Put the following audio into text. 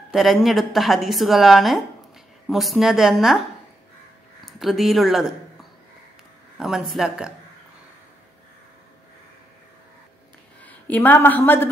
തെരഞ്ഞെടുത്ത ഹദീസുകളാണ് മുസ്നദ് എന്ന കൃതിയിലുള്ളത്. അത് മനസ്സിലാക്കുക. ഇമാം അഹ്മദ്.